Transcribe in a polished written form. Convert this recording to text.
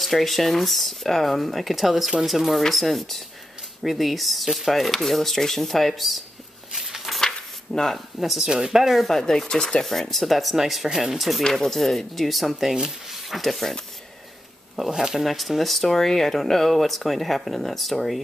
Illustrations. I could tell this one's a more recent release just by the illustration types. Not necessarily better, but like just different. So that's nice for him to be able to do something different. What will happen next in this story? I don't know what's going to happen in that story.